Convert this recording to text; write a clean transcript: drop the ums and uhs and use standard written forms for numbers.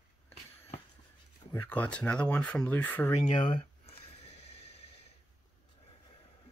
We've got another one from Lou Ferrigno.